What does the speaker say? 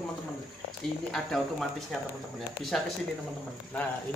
Teman-teman, ini ada otomatisnya teman-teman ya. Bisa ke sini teman-teman. Nah, ini.